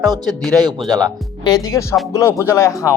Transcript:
হচ্ছে দিরাই উপজেলা। এদিকে সবগুলো উপজেলায়।